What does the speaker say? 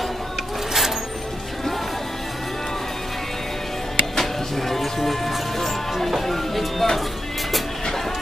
It's.